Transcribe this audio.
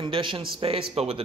Conditioned space, but with a